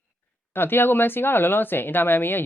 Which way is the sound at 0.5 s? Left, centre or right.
Left.